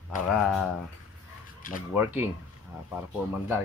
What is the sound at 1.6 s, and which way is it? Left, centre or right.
Speech, left.